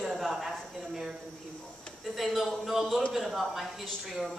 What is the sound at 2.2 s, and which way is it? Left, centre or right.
Speech, centre.